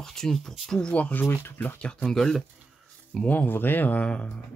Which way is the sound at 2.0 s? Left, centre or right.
Centre.